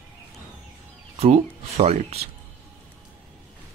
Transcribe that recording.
True solids.